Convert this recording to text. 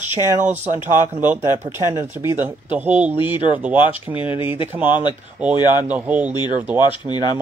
Channels I'm talking about that pretended to be the whole leader of the watch community. They come on like, oh yeah, I'm the whole leader of the watch community. I'm